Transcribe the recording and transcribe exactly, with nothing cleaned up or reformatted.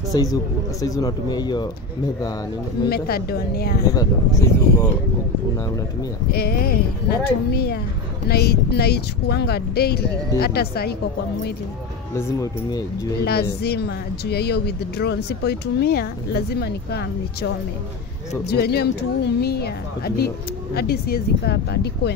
Saizi uko- saizi unatumia hiyo metha nini unaita? Methadone, yeah. Methadone. Saizi uko una, unatumia? Eh, natumia, naichukuanga daily, Daily. Hata saa iko kwa mwili. Lazima utumie juu ya ile. Lazima, juu ya hiyo withdrawal. Nisipoitumia lazima nikaa nichome. So, juu yenyewe mtu huumia hadi hadi siwezi kaa hapa hadi.